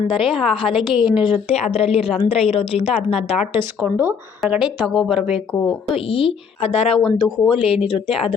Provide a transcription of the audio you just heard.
ಅಂದರೆ ಆ ಹಲಗೆ ಏನಿರುತ್ತೆ ಅದರಲ್ಲಿ ರಂಧ್ರ ಇರೋದ್ರಿಂದ ಅದನ್ನ ದಾಟಿಸ್ಕೊಂಡು ಹೊರಗಡೆ ತಗೊಬರಬೇಕು. ಈ ಅದರ ಒಂದು ಹೋಲ್ ಏನಿರುತ್ತೆ.